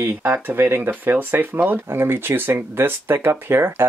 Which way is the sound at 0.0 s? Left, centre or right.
Right.